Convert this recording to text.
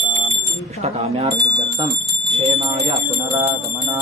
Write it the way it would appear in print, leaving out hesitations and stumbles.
ಇಷ್ಟಕಾಮ್ಯಾರ್ಥಸಿದ್ಧರ್ಥಂ ಕ್ಷೇಮಾಯ ಪುನರಾಗಮನ.